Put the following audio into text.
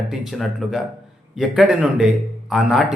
కట్టించినట్లుగా ఇక్కడి నుండే ఆనాటి